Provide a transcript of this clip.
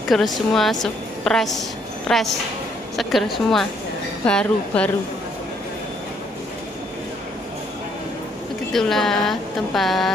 Seger semua, fresh, fresh, seger semua, baru-baru. Begitulah tempat.